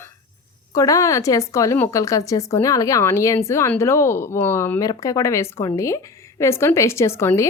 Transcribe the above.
కూడా చేసుకోవాలి, ముక్కలు కట్ చేసుకొని. అలాగే ఆనియన్స్, అందులో మిరపకాయ కూడా వేసుకోండి. వేసుకొని పేస్ట్ చేసుకోండి.